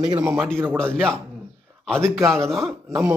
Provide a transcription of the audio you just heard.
அன்னைக்கு நம்ம மாட்டிக்கிற கூடாது இல்லையா? அதுக்காக தான் நம்ம.